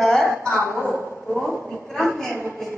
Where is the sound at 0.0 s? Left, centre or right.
Centre.